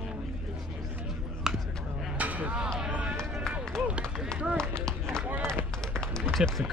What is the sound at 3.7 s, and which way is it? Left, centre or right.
Run, centre.